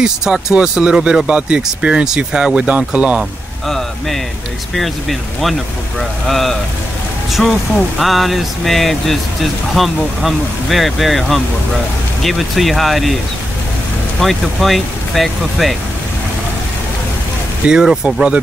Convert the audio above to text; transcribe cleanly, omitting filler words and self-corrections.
Please talk to us a little bit about the experience you've had with Don Kilam. Man, the experience has been wonderful, bro. Truthful, honest, man, just humble, humble, very, very humble, bro. Give it to you how it is. Point to point, fact for fact. Beautiful, brother.